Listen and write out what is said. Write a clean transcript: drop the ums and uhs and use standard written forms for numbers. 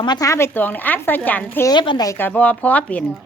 มาทาใบตองนี่อัศจรรย์เทปอันใดก็บ่พอเป็น